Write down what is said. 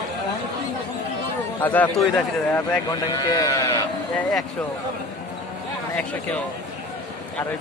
আচ্ছা তুই দেখ, 1 ঘন্টা নিতে 100, মানে 100 কেউ আর ওই।